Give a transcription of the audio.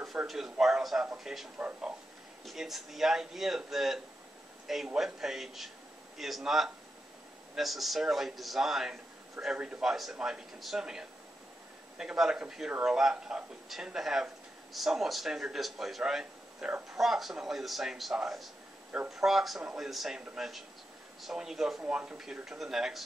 Referred to as wireless application protocol. It's the idea that a web page is not necessarily designed for every device that might be consuming it. Think about a computer or a laptop. We tend to have somewhat standard displays, right? They're approximately the same size. They're approximately the same dimensions. So when you go from one computer to the next,